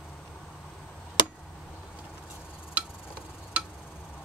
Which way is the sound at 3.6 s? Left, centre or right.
Right.